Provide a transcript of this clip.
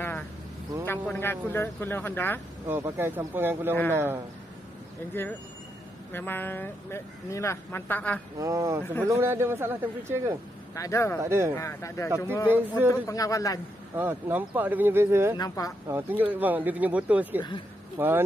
Campur dengan cooler Honda. Oh, pakai campur dengan cooler Honda. Enjin memang ni lah, mantap lah. Oh, sebelum ni ada masalah temperature ke? Tak ada. Tak ada. Tak ada. Tapi cuma beza untuk pengawalan. Nampak dia punya beza eh? Nampak. Tunjuk bang dia punya botol sikit. Mana?